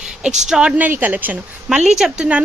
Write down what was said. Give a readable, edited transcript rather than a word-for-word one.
Extraordinary collection. మళ్ళీ చెప్తున్నాను.